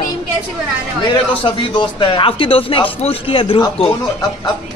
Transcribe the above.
Team कैसी बनाने वाले? मेरे तो सभी दोस्त हैं। आपके दोस्त ने एक्सपोज किया ध्रुव को। दोनों अब।